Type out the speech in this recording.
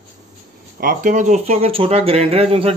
आपके पास दोस्तों अगर छोटा ग्राइंडर है जो सा।